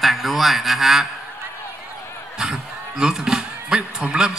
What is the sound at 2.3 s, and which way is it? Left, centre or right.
Speech, centre.